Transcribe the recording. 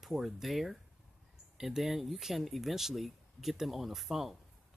Rapport there, and then you can eventually get them on the phone.